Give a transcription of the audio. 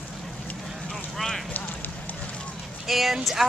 And